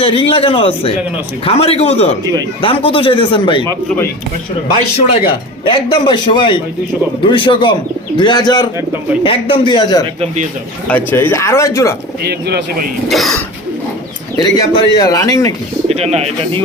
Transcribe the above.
Ring লাগানো আছে। লাগানো আছে। খামারি কবুতর। জি ভাই। দাম কত চাইতেছেন ভাই? মাত্র ভাই 2200 টাকা। 2200 টাকা, একদম 2200 ভাই। ভাই, 200 কম। 200 কম, 2000। একদম ভাই। একদম 2000। একদম 2000। আচ্ছা, এই যে আরো এক জোড়া। এই এক জোড়া আছে ভাই। এটা কি আপনার রানিং নাকি? এটা না, এটা নিউ।